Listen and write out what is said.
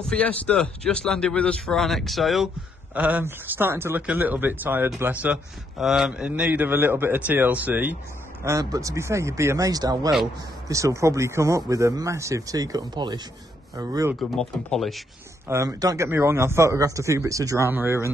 Fiesta just landed with us for our next sale. Starting to look a little bit tired, bless her. In need of a little bit of TLC. But to be fair, you'd be amazed how well this will probably come up with a massive T-cut and polish. A real good mop and polish. Don't get me wrong, I've photographed a few bits of drama here and